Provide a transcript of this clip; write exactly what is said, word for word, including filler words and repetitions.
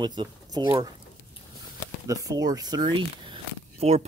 With the four, the four three, four.